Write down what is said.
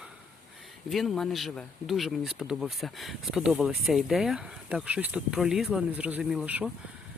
Він у мене живе. Дуже мені сподобалася ця ідея. Так, щось тут пролізло, незрозуміло що.